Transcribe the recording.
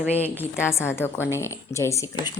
સર્વે ગીતા સાધકોને જય શ્રી કૃષ્ણ.